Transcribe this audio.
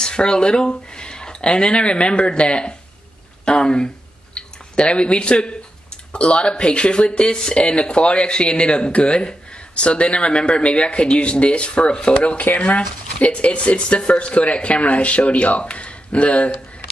For a little, and then I remembered that we took a lot of pictures with this, and the quality actually ended up good. So then I remembered maybe I could use this for a photo camera. It's the first Kodak camera I showed y'all. The